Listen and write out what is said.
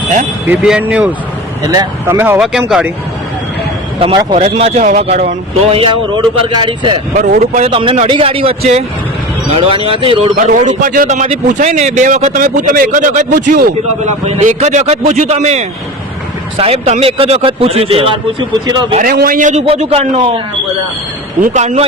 હે? BBN news. એટલે? તમે હવા કેમ કાઢી? તમારા ફરજમાં છે હવા કાઢવાનું? તો અહીંયા હું રોડ ઉપર ગાડી છે. પણ રોડ ઉપર છે, તમને નડી ગાડી વચ્ચે? નડવાની વાત નહીં, રોડ ઉપર. પણ રોડ ઉપર છે તો તમારાથી પૂછાય ને. બે વખત તમે એક જ વખત પૂછ્યું. પૂછી લો પેલા ભાઈને. એક જ વખત પૂછ્યું તમે સાહેબ, તમે એક જ વખત પૂછ્યું છે. બે વાર પૂછ્યું, પૂછી લો. અરે, હું અહીંયા જ ઉભો છું કાનનો. બધા. હું કાનનો.